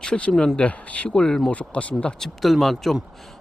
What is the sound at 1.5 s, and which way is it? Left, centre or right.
Speech, left.